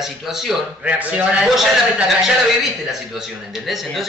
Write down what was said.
Situación, Reacciona vos ya la viviste la situación, ¿entendés? Entonces.